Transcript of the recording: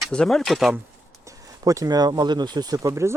Земельку там. Потім я малину всю пообрізаю.